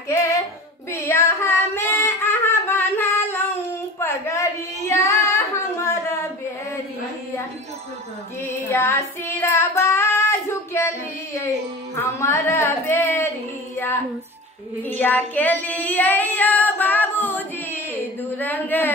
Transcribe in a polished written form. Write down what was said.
के बियाह में अहाँ बनलहुँ पगड़िया हमर बेरिया, किया सिरबा झुकेलियै हमर बेरिया, किया के लिए यौ बाबूजी दुरंग।